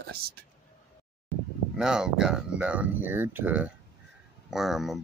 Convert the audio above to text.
Now I've gotten down here to where I'm